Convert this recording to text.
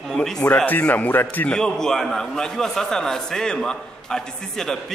Muratina, Muratina. Hiyo bwana, unajua sasa anasema ati sisi atapiga.